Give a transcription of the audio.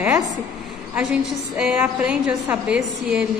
A gente aprende a saber se ele